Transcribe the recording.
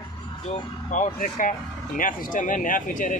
जो power track का नया सिस्टम है, नया फीचर है।